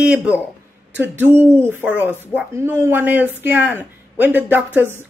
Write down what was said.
Able to do for us what no one else can. When the doctors